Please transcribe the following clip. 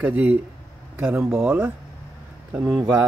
De carambola, tá num vaso.